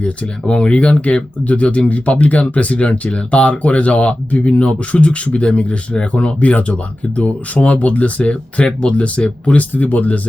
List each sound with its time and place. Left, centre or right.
0.4 s speech: left
9.7 s speech: left